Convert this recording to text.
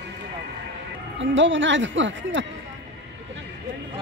अंधो बनाए दो।